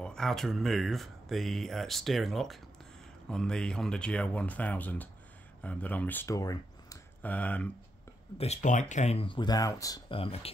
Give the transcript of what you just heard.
How to remove the steering lock on the Honda GL1000 that I'm restoring. This bike came without a key.